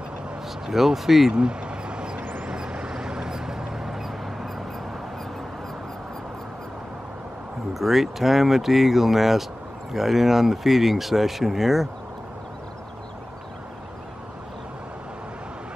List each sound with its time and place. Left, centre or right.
0.7 s speech: centre
1.3 s a sound: centre
2.4 s vehicle: centre
7.7 s speech: centre